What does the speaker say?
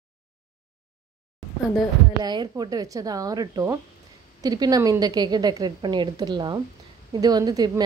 அது லேயர் போட்டு வச்சு அதை ஆறட்டும். திருப்பி நம்ம இந்த கேக்கை டெக்கரேட் பண்ணி எடுத்துடலாம். இது வந்து திருப்பி.